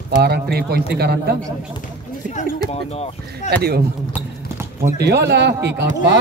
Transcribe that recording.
Parang 3 points ni Carandang. Adi oh. Montiola, kick out pa.